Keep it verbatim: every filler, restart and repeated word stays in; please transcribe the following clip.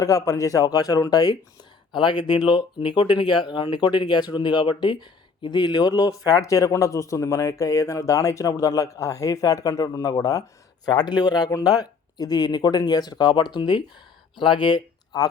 పనిచేసే అవకాశాలు ఉంటాయి. అలాగే దీంట్లో నికోటిన్ గ్యా నికోటినిక్ యాసిడ్ ఉంది కాబట్టి ఇది లివర్లో ఫ్యాట్ చేరకుండా చూస్తుంది. మన యొక్క ఏదైనా దాణ ఇచ్చినప్పుడు దాంట్లో high fat content ఉన్నా కూడా ఫ్యాటీ లివర్ రాకుండా ఇది నికోటిన్ యాసిడ్ కాపాడుతుంది. అలాగే.